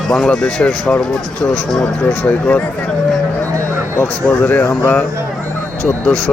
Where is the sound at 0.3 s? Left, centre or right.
Centre.